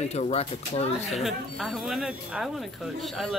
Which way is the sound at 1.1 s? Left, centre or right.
Centre.